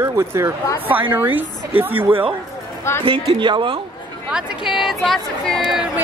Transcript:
With their finery, if you will, pink and yellow. Lots of kids, lots of food. We